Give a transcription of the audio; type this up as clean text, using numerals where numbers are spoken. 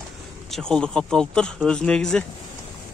Чехолдор капталыптыр өзү негизи.